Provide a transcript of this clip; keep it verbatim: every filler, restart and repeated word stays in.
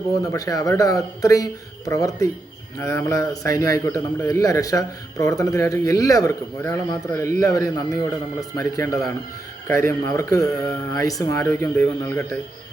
പോകുന്നത്. പക്ഷേ അവരുടെ അത്രയും പ്രവൃത്തി, അത് നമ്മളെ സൈന്യമായിക്കോട്ടെ, നമ്മുടെ എല്ലാ രക്ഷാ പ്രവർത്തനത്തിലായിട്ട് എല്ലാവർക്കും, ഒരാളെ മാത്രമല്ല എല്ലാവരെയും നന്ദിയോടെ നമ്മൾ സ്മരിക്കേണ്ടതാണ്. കാര്യം അവർക്ക് ആയുസ്സും ആരോഗ്യവും ദൈവം നൽകട്ടെ.